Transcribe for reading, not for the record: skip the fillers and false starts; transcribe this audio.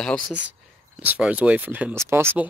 Houses, as far as away from him as possible.